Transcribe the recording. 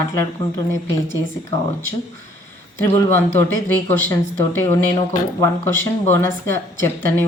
మాట్లాడుకుంటూనే pay చేసి కావచ్చు. 111 తోటి 3 క్వశ్చన్స్ తోటి నేను ఒక 1 క్వశ్చన్ బోనస్గా చెప్తాను.